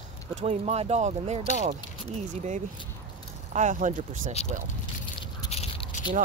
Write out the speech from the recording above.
Between my dog and their dog. Easy, baby. I 100% will. You're not.